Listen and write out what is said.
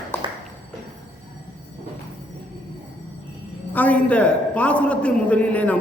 ஆக இந்த பாசுரத்தை முதலிலே நாம்